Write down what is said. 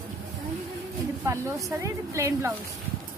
ఇది పళ్ళు వస్తుంది, ఇది ప్లెయిన్ బ్లౌజ్.